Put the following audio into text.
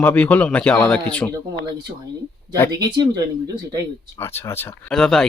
ভাবেই হলো নাকি আলাদা কিছু? এরকম আলাদা কিছু হয়নি, যা দেখেছি আমি জয়েনিং ভিডিও সেটাই হচ্ছে। আচ্ছা আচ্ছা। দাদা।